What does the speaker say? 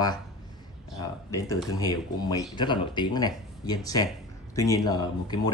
Đến từ thương hiệu của Mỹ rất là nổi tiếng này, Jensen. Tuy nhiên là một cái model.